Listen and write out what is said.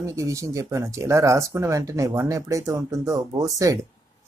మీకు ఈ విషయం చెప్పాను. ఇలా రాసుకున్న వెంటనే 1 ఎప్పుడైతే ఉంటుందో బోత్ సైడ్.